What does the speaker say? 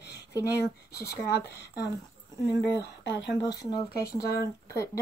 If you're new, subscribe. Remember, turn post notifications on. Put.